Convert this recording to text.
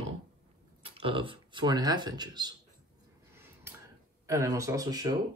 Of 4.5 inches. And I must also show